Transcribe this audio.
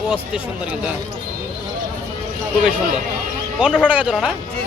অস্থির সুন্দর কিন্তু, হ্যাঁ। খুবই সুন্দর। 1500 টাকা জোড়া না?